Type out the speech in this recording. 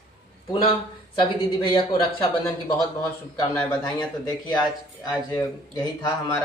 पुनः सभी दीदी भैया को रक्षाबंधन की बहुत बहुत शुभकामनाएं, बधाइयाँ। तो देखिए आज यही था हमारा।